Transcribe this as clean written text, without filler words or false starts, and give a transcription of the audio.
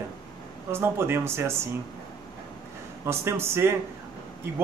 Nós não podemos ser assim. Nós temos que ser igual.